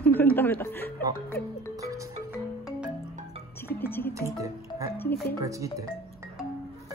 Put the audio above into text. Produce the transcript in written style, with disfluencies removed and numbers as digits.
半分食べた。あ、ちぎってちぎって。ちぎって。はい。ちぎって。これちぎって。